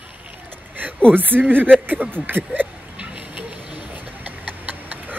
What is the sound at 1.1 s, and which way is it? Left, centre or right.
Speech, right.